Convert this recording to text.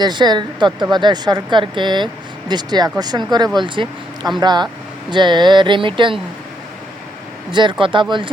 দেশের তত্ত্বাবধায়ক সরকারকে দৃষ্টি আকর্ষণ করে বলছি, আমরা যে রেমিটেন্সের কথা বলছি।